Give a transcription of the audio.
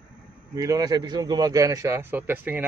Umilaw na siya. Ibig sabihin gumagana siya. So testingin.